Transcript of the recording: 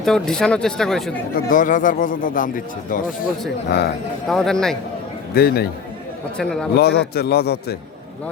তো ঢিসানোর চেষ্টা করে শুধু। তো 10,000 পর্যন্ত দাম দিচ্ছে, 10। 10 বলছে? হ্যাঁ। তাও দেন নাই? দেই নাই। হচ্ছে না, লাভ? লস হচ্ছে, লস হচ্ছে।